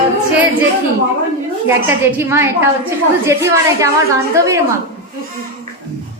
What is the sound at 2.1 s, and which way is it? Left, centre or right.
A child's voice, centre.